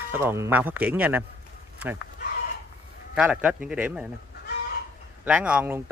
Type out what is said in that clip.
Nó còn mau phát triển nha anh em. Này. Khá là kết những cái điểm này nè. Láng on luôn.